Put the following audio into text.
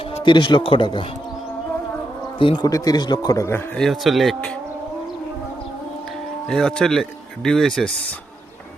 30 লক্ষ টাকা, 3 কোটি 30 লক্ষ টাকা। এই হচ্ছে লেক, এই হচ্ছে ডিওএইচএস।